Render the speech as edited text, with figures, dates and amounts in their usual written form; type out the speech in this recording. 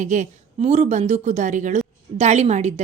ಮೂರು ಬಂದೂಕುಧಾರಿಗಳು ದಾಳಿ ಮಾಡಿದ್ದರು.